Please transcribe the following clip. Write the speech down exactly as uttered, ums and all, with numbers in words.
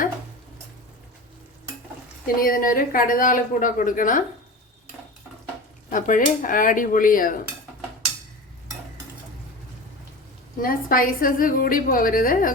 ഇനി ഇതിനൊരു കടുതാള് കൂടെ കൊടുക്കണം, അപ്പോഴേ അടിപൊളിയാകും. പിന്നെ സ്പൈസസ് കൂടി പോവരുത്.